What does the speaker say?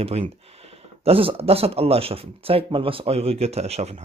Bringt. Das hat Allah erschaffen. Zeigt mal, was eure Götter erschaffen haben.